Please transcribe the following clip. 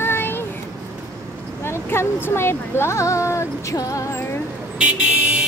Hi! Welcome to my vlog, Char.